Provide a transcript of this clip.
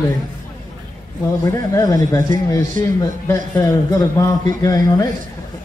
Well, we don't know of any betting. We assume that Betfair have got a market going on it.